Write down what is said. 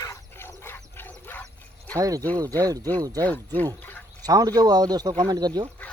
Side જુ જઈડ જુ જઈડ જુ. સાઉન્ડ જેવું આવે દોસ્તો, કોમેન્ટ કરજો.